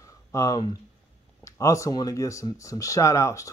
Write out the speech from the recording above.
I also want to give some shout outs.